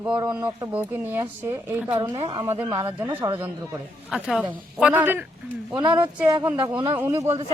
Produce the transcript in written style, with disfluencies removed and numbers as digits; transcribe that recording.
বড় অন্য একটা বউকে নিয়ে আসছে, এই কারণে আমাদের মারার জন্য ষড়যন্ত্র করে। আচ্ছা, দেখো, কতদিন ওনার হচ্ছে এখন দেখো, উনি বলতেছে।